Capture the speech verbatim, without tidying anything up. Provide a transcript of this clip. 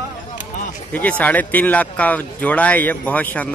देखिए साढ़े तीन लाख का जोड़ा है ये, बहुत शानदार।